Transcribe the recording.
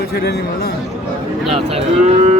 সেটা নিব না। না।